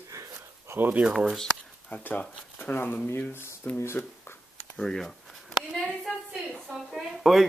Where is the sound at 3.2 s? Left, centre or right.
Left.